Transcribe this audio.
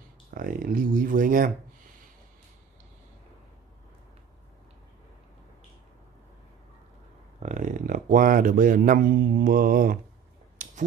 Đấy, lưu ý với anh em. Đấy, đã qua được bây giờ 5 phút.